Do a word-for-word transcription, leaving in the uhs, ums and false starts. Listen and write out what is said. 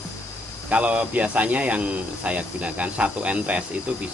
Kalau biasanya yang saya gunakan satu entres itu bisa.